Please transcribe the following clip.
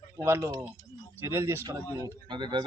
వాళ్ళు చర్యలు తీసుకోవాలి.